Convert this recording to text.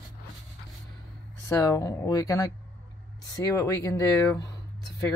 So we're gonna see what we can do to figure.